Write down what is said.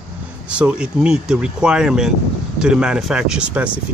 So it meets the requirement to the manufacturer specification.